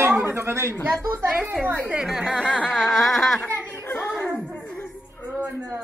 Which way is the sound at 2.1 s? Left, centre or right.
Centre.